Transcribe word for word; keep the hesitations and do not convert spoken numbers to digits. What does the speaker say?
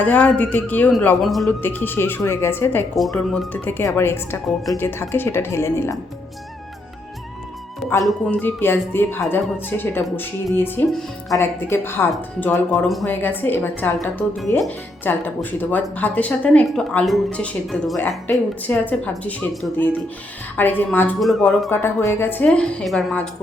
ভাজা দিতে গিয়েও লবণ হলুদ দেখি শেষ হয়ে গেছে, তাই কৌটোর মধ্যে থেকে আবার এক্সট্রা কৌটো যে থাকে সেটা ঢেলে নিলাম। আলু কুন্দ্রি পেঁয়াজ দিয়ে ভাজা হচ্ছে, সেটা বসিয়ে দিয়েছি। আর একদিকে ভাত, জল গরম হয়ে গেছে, এবার চালটা তো ধুয়ে চালটা বসিয়ে দেবো। আর ভাতের সাথে না একটু আলু উচ্ছে সেদ্ধ দেবো, একটাই উচ্ছে আছে, ভাবছি সেদ্ধ দিয়ে দিই। আর এই যে মাছগুলো বরফ কাটা হয়ে গেছে, এবার মাছগুলো।